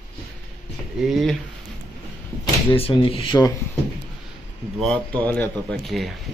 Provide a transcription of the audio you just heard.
И здесь у них еще два туалета такие.